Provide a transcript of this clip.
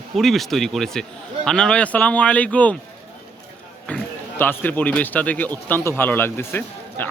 পরিবেশ তৈরি করেছে। হান্নান ভাই, আসসালামু আলাইকুম। তো আজকের পরিবেশটা দেখে অত্যন্ত ভালো লাগতেছে।